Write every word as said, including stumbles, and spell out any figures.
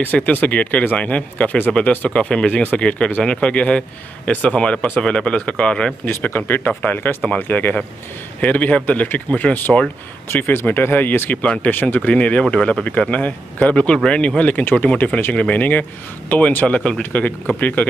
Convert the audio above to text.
देख सकते हैं इसका गेट का डिज़ाइन है, काफ़ी ज़बरदस्त और काफ़ी अमेजिंग इसका गेट का डिज़ाइन रखा गया है। इस तरफ हमारे पास अवेलेबल है इसका कार रैम्प, जिस पे complete tough tile का इस्तेमाल किया गया है। Here we have the electric meter installed, three phase meter है। ये इसकी प्लांटेशन जो ग्रीन एरिया वो डेवलप अभी करना है। घर बिल्कुल ब्रांड न्यू है, लेकिन छोटी मोटी फिनिशिंग रिमेनिंग है, तो वो इंशाल्लाह कंप्लीट करके कंप्लीट करके।